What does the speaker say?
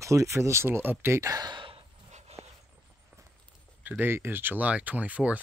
Include it for this little update. Today is July 24th.